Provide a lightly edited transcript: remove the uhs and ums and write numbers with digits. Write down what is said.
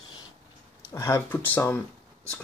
I have put some